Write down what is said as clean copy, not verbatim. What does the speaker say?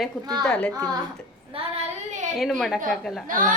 ಕೂತಿದ್ದು, ಅಲ್ಲೇ ತಿಂದಿದ್ದು. ಏನು ಮಾಡೋಕ್ಕಾಗಲ್ಲ ಅಲ್ಲ.